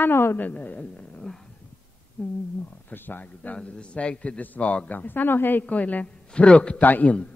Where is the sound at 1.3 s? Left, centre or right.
Left.